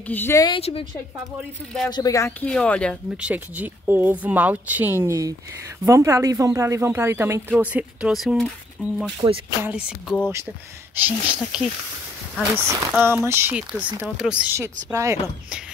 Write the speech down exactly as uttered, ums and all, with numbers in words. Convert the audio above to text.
Gente, o milkshake favorito dela. Deixa eu pegar aqui, olha. Milkshake de Ovomaltine. Vamos pra ali, vamos pra ali, vamos pra ali. Também trouxe, trouxe um, uma coisa que a Alice gosta. Gente, tá aqui. A Alice ama Cheetos, então eu trouxe Cheetos pra ela.